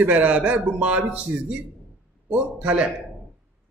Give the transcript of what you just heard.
Beraber bu mavi çizgi o talep.